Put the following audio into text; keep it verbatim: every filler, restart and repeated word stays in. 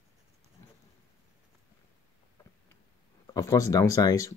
Of course, downsize.